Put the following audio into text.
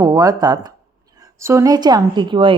ओवाळतात. सोन्याची अंगठी किंवा.